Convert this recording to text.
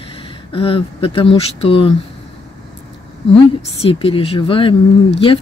Потому что мы все переживаем, я в